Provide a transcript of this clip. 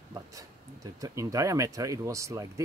But in diameter it was like